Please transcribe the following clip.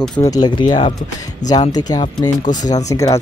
खूबसूरत लग रही है। आप जानते कि आपने इनको सुशांत सिंह।